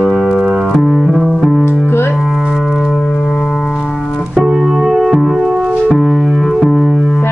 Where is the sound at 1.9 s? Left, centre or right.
Left.